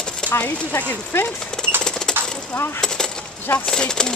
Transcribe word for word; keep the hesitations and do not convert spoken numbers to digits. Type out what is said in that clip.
Aí, sabe o que ele fez? Eu falei, ah, já sei que